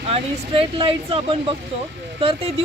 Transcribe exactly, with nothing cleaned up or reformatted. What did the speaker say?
आणि स्ट्रेट लाईटचं आपण बघतो तर ते.